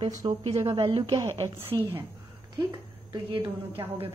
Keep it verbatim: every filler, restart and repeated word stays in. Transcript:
पे स्लोप की जगह वैल्यू क्या है, एच सी है, ठीक। तो ये दोनों क्या हो गए?